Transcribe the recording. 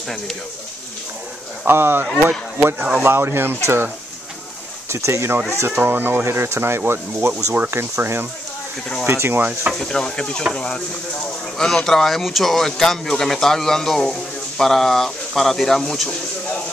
Outstanding job. What allowed him to take, you know, to throw a no hitter tonight? What was working for him, pitching wise? ¿Qué picheo trabajaste? Bueno, trabajé mucho el cambio que me estaba ayudando para tirar mucho.